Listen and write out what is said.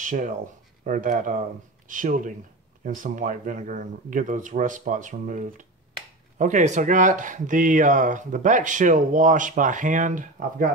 Shell, or that shielding, in some white vinegar and get those rust spots removed. Okay, so I got the back shell washed by hand. I've got